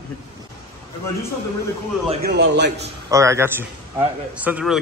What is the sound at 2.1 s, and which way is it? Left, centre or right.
Speech, right.